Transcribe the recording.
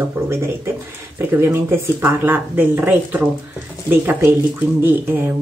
Dopo lo vedrete, perché ovviamente si parla del retro dei capelli, quindi